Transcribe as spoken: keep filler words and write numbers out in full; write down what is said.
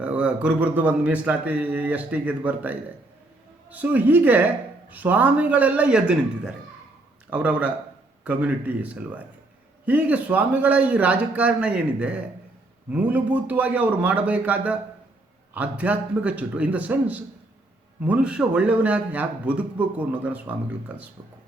ಕುರುಬರದ್ದು ಒಂದು ಮೀಸಲಾತಿ ಎಸ್ ಟಿಗೆ ಇದು ಬರ್ತಾ ಇದೆ. ಸೊ ಹೀಗೆ ಸ್ವಾಮಿಗಳೆಲ್ಲ ಎದ್ದು ನಿಂತಿದ್ದಾರೆ ಅವರವರ ಕಮ್ಯುನಿಟಿ ಸಲುವಾಗಿ. ಹೀಗೆ ಸ್ವಾಮಿಗಳ ಈ ರಾಜಕಾರಣ ಏನಿದೆ, ಮೂಲಭೂತವಾಗಿ ಅವರು ಮಾಡಬೇಕಾದ ಆಧ್ಯಾತ್ಮಿಕ ಚಟು, ಇನ್ the sense ಮನುಷ್ಯ ಒಳ್ಳೆಯವನಾಗಿ ಹೇಗೆ ಬದುಕಬೇಕು ಅನ್ನೋದನ್ನು ಸ್ವಾಮಿಗಳು ಕಲಿಸ್ಬೇಕು.